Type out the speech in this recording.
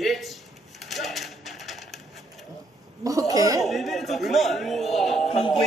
Okay. うまい。かっこいい。